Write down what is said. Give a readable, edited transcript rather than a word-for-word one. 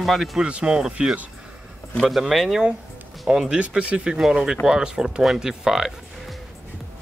Somebody put a smaller fuse, but the manual on this specific model requires for 25.